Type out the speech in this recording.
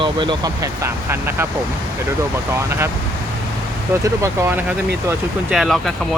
เวโลคอมแพค3คันนะครับผมเดี๋ยวดูอุปกรณ์นะครับ ตัวชุดอุปกรณ์นะครับจะมีตัวชุดกุญแจล็อกกันขโมย